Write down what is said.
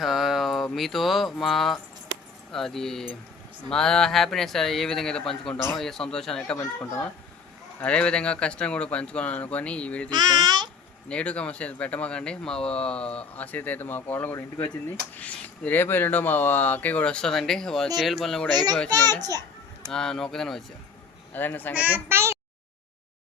మీతో మా హ్యాపీనెస్ ఏ విధంగా అయితే పంచుకుంటామో, ఏ సంతోషాన్ని ఎట్లా పంచుకుంటామో అదేవిధంగా కష్టం కూడా పంచుకోవాలని అనుకొని ఈ వీడియో తీసాము. నెగిటివ్ కామెంట్స్ అయితే పెట్టమాకండి. మా ఆశీత అయితే మా కోడలు కూడా ఇంటికి వచ్చింది. రేపు ఎల్లుండో మా అక్కయ్య కూడా వస్తుందండి. వాళ్ళ చేయాలి పనులు కూడా అయిపోయి వచ్చిందండి. నొక్కదనే వచ్చా. అదండి సంగతి.